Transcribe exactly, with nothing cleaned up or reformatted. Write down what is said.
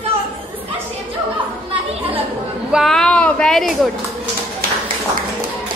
उसका शेप जो होगा उतना ही अलग होगा। वाह, वेरी गुड।